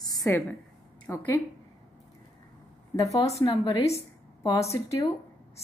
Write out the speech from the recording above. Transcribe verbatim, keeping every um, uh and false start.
seven. Okay. The first number is positive.